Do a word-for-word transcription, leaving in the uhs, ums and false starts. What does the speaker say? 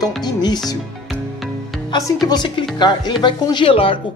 Início. Assim que você clicar, ele vai congelar o